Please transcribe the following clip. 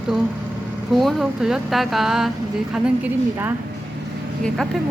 또 보건소 들렸다가 이제 가는 길입니다. 이게 카페.